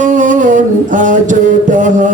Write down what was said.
আজও তাহা।